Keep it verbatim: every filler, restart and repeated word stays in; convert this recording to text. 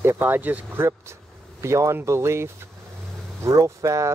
If I just gripped beyond belief real fast.